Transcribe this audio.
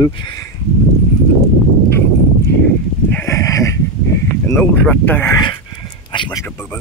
And those right there, that's Mr. Boo Boo.